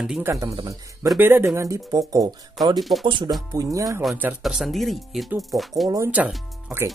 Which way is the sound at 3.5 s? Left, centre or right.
Right.